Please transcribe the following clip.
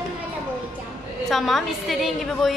Böyle boyayacağım. Tamam, istediğin gibi boya.